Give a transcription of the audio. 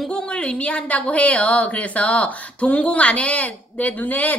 동공을 의미한다고 해요. 그래서 동공 안에 내 눈에.